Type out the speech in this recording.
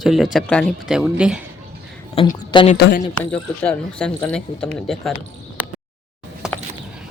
જોઈ લો, ચકલાની બધા ઉડે અને કૂતરાની તો હે નહીં, પણ જો કૂતરા નુકસાન કરી નાખ્યું, તમને દેખાડું.